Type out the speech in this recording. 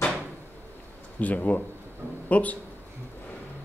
Не знаю, вот. Опс.